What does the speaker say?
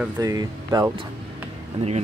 Of the belt, and then you're going